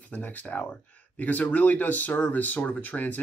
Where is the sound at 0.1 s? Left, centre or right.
Left.